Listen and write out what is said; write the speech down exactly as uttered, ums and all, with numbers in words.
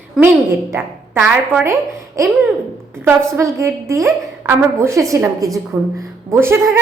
Main গেটটা। তারপরে এমনি কলাপসিবল গেট দিয়ে আমরা বসেছিলাম কিছুক্ষণ। বসে থাকার।